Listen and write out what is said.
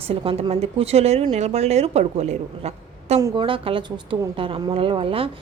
అసలు కొంతమంది కూర్చోలేరు, నిలబడలేరు, పడుకోలేరు. రక్తం కూడా కళ్ళ చూస్తూ ఉంటారు ఆ మొలల వల్ల.